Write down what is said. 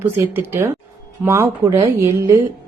உப்பு சேர்த்துட்டு மாவு கூட எள்ளு,